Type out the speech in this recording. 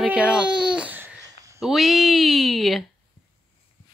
To get off. Wee!